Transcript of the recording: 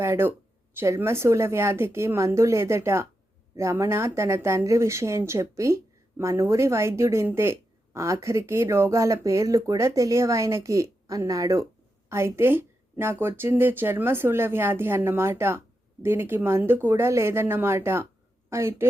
చర్మశూల వ్యాధికి మందు లేదట. రమణ తన తండ్రి విషయం చెప్పి, మనూరి వైద్యుడింతే, ఆఖరికి రోగాల పేర్లు కూడా తెలియవాయనకి అన్నాడు. అయితే నాకొచ్చింది చర్మశూల వ్యాధి అన్నమాట. దీనికి మందు కూడా లేదన్నమాట. అయితే.